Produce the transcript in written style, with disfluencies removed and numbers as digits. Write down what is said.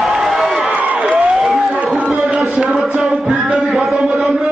अभी याकूबपुरा का शेर बच्चा हूँ, पीटना दिखाता हूँ मैदान में।